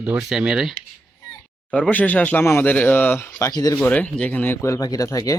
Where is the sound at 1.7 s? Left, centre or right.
Left.